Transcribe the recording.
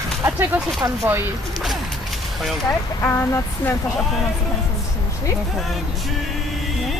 A czego się pan boi? Tak? A na cmentarz o północy państwo byście wyszli? Na pewno nie. Nie?